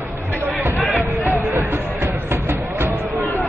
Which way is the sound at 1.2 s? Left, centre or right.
Right.